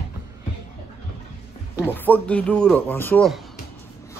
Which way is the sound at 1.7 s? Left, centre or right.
Centre.